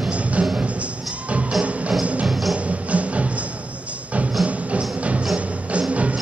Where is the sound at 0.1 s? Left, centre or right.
Right.